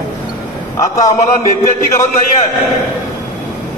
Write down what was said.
आता आम्हाला नेत्याची गरज नाही आहे.